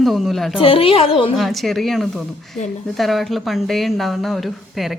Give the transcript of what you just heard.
തോന്നൂല കേട്ടോ. ചെറിയ തോന്നുന്നു. ആ, ചെറിയാണ് തോന്നും. ഇത് തറവാട്ടിൽ പണ്ടേ ഉണ്ടാവുന്ന ഒരു പേരക്ക.